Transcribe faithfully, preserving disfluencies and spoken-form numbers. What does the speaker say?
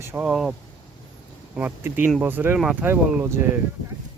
সব আমার তিন বছরের মাথায় বললো যে।